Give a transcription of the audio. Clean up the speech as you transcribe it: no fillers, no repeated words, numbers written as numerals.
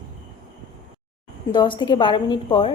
10 থেকে 12 মিনিট পর।